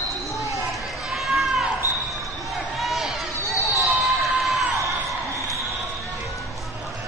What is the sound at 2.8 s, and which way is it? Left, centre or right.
Run, centre.